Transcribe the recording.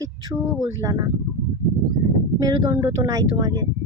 কিচ্ছু বুঝলা না, মেরুদণ্ড তো নাই তোমাকে।